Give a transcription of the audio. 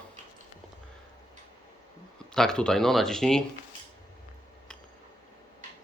Tak, tutaj, no naciśnij.